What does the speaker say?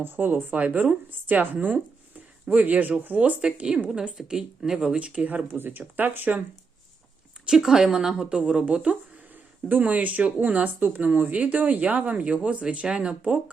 Холофайберу, стягну, вив'яжу хвостик і буде ось такий невеличкий гарбузичок. Так що чекаємо на готову роботу. Думаю, що у наступному відео я вам його, звичайно, покажу.